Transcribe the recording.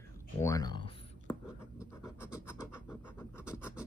One off.